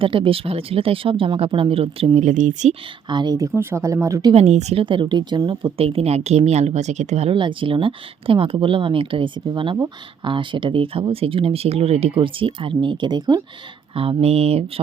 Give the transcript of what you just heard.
বেশ ভালো ছিল, তাই সব জামা কাপড় আমি রোদ্রে মেলে দিয়েছি। আর এই দেখুন সকালে মা রুটি বানিয়েছিল, তাই রুটির জন্য প্রত্যেক দিন একঘেয়েমি আলু ভাজা খেতে ভালো লাগছিল না, তাই মাকে বললাম আমি একটা রেসিপি বানাবো আর সেটা দিয়ে খাবো, সেই জন্য আমি সেগুলো রেডি করছি। আর মেয়েকে দেখুন, মেয়ে।